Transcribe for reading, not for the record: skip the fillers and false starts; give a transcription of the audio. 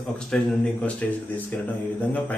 ఒక స్టేజ్ నుండి ఇంకో స్టేజ్కి తీసుకెళ్ళడం, ఈ విధంగా.